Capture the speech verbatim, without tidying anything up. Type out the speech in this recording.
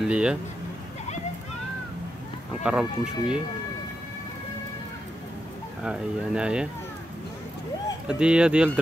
ليا نقرب لكم شوية. ها هي هنايا، هذه هي ديال.